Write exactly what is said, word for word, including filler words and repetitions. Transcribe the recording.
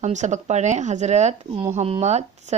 हम सबक पढ़ रहे हैं हज़रत मोहम्मद।